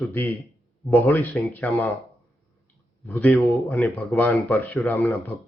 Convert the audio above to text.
સુધી બહોળી સંખ્યામાં ભૂદેવો અને ભગવાન પરશુરામના ભક્તો.